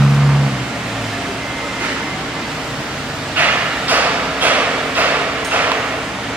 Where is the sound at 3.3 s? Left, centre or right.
Right.